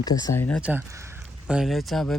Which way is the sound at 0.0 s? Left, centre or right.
Centre.